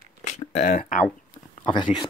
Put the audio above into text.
Ow. Obviously.